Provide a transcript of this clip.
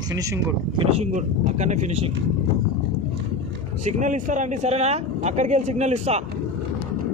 Finishing good, finishing good, అక్కడనే finishing. Signal ఇస్తారండి, సరేనా? అక్కడికి వెళ్ళి సిగ్నల్ ఇస్తా.